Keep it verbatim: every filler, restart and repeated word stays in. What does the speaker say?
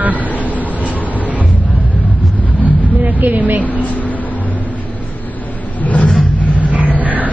Mira, Kevin, ven.